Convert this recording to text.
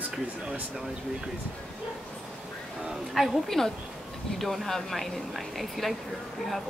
It's crazy. Honestly, that one is really crazy. I hope you don't have mine in mind. I feel like you have.